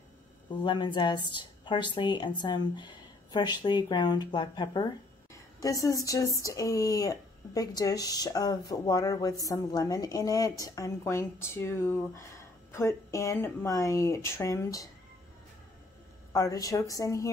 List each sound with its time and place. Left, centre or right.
0.5 s a woman's voice: centre
16.3 s speech: centre